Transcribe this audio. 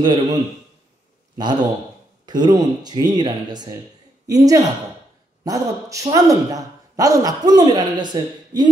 여러분, 나도 더러운 죄인이라는 것을 인정하고 나도 추한 놈이다, 나도 나쁜 놈이라는 것을